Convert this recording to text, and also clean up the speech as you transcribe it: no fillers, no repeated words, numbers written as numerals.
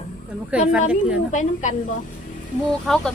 เพิ่นบ่เคยฟัน เพิ่นว่ามี จักเทื่อเนาะ หมู่ไปน้ำกันบ่ หมู่เขาก็